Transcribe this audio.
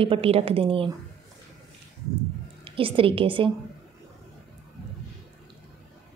पट्टी रख देनी है इस तरीके से।